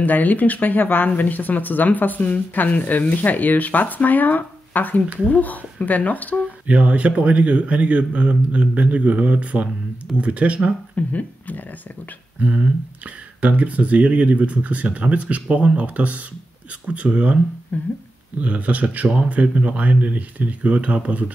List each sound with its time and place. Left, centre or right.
0.0 s speech: left
6.7 s speech: right
11.0 s speech: left
12.4 s speech: right
17.7 s speech: left
18.4 s speech: right